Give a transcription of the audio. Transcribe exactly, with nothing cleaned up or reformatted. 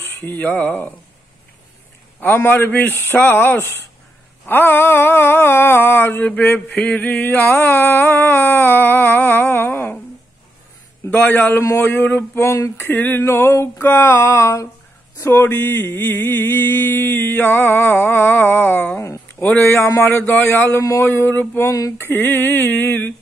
বসিয়া। আমার বিশ্বাস আসবে ফিরিয়া, দয়াল ময়ূর পঙ্খির নৌকা চড়িয়া। ওরে আমার দয়াল ময়ূর পঙ্খির।